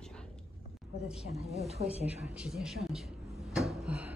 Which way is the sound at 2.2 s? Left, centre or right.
Centre.